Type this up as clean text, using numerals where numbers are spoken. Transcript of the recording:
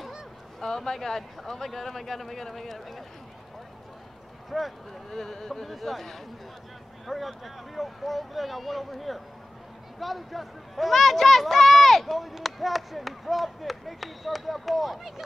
Oh my god. Oh my god, oh my god, oh my god, oh my god, oh my god. Trent, come to this side. Hurry up, like 3, 4 over there, now one over here. You got it, Justin. Come on, Justin! The goalie didn't catch it. He dropped it. Make sure you charge that ball.